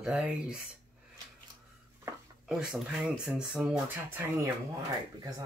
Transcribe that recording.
Days with some paints and some more titanium white because I